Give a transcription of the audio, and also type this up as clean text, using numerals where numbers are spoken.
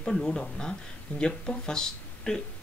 எப்போ லோட் ஆகும்னா, நீங்கள் எப்போ ஃபஸ்ட்டு